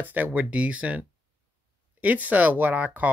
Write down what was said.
That were decent. It's what I call